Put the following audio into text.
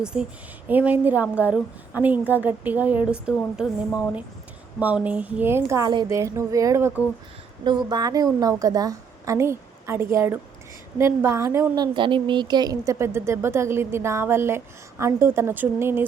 చూసి ఏమైంది రామ్ గారు అని ఇంకా గట్టిగా ఏడుస్తూ ఉంటుంది మౌని. మౌని ఏం కాలేదే, నువ్వు ఏడవకు, నువ్వు బాగానే ఉన్నావు కదా అని అడిగాడు. నేను బాగానే ఉన్నాను కానీ మీకే ఇంత పెద్ద దెబ్బ తగిలింది నా వల్లే అంటూ తన చున్నీని.